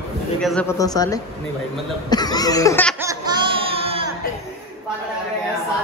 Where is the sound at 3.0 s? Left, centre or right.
Centre.